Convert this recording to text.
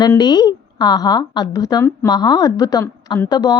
అండి. ఆహా, అద్భుతం, మహా అద్భుతం, అంత బాగుంది.